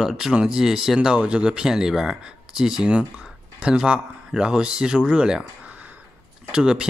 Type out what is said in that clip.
制冷剂先到这个片里边进行喷发，然后吸收热量。这个片。